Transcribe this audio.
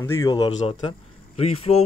De yiyorlar zaten. Reflow.